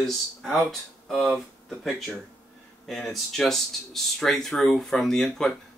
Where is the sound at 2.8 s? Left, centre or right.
Centre.